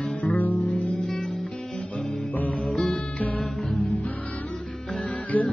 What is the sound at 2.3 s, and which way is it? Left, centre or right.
Music, left.